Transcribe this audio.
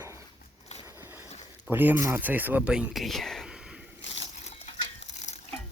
Полєм на цей слабенький.